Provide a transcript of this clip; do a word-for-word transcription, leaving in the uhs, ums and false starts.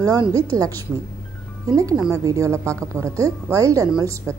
Learn with Lakshmi. இன்றைக்கி நம்ம வீடியோவில் பார்க்க போகிறது வைல்டு அனிமல்ஸ் பற்றி.